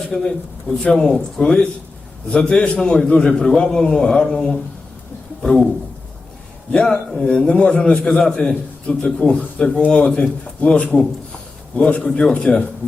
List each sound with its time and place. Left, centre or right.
0.1 s a man's voice: centre
6.7 s a man's voice: centre